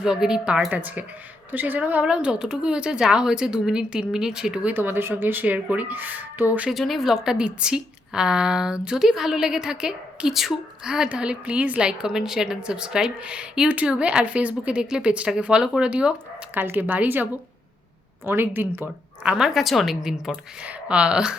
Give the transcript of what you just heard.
ব্লগেরই part আজকে। তো সেই জন্য ভাবলাম যতটুকু হয়েছে, যা হয়েছে 2 মিনিট 3 মিনিট সেটুকুই তোমাদের সঙ্গে শেয়ার করি। তো সেজন্যই ব্লগটা দিচ্ছি। যদি ভালো লেগে থাকে কিছু, হ্যাঁ, তাহলে please like, comment, share and subscribe ইউটিউবে, আর ফেসবুকে দেখলে পেজটাকে ফলো করে দিও। কালকে বাড়ি যাব অনেক দিন পর, আমার কাছে অনেক দিন পর।